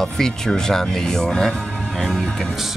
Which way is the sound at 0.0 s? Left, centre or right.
Centre.